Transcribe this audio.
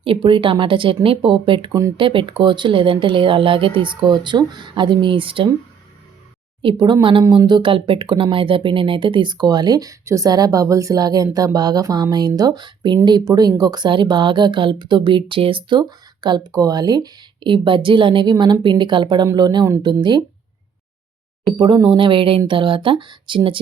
ఇప్పుడు ఈ టమాటా చట్నీ పోపు పెట్టుకుంటే పెట్టుకోవచ్చు, లేదంటే అలాగే తీసుకోవచ్చు, అది మీ ఇష్టం. ఇప్పుడు మనం ముందు కలిపెట్టుకున్న మైదా పిండిని అయితే తీసుకోవాలి. చూసారా బబుల్స్ లాగా ఎంత బాగా ఫామ్ అయిందో పిండి. ఇప్పుడు ఇంకొకసారి బాగా కలుపుతూ బీట్ చేస్తూ కలుపుకోవాలి. ఈ బజ్జీలు అనేవి మనం పిండి కలపడంలోనే ఉంటుంది. ఇప్పుడు నూనె వేడైన తర్వాత చిన్న